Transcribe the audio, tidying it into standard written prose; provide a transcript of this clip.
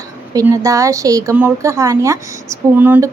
പിന്നെ ദാ ഷെയ്ഖ മോൾക്ക് ഹാനിയ സ്പൂൺ കൊണ്ട്.